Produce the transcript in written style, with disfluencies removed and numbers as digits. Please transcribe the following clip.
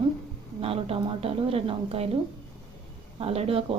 4 టమాటాలు, 2 వంకాయలు, ఆల్రెడీ ఒక.